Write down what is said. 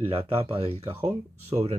La tapa del cajón sobre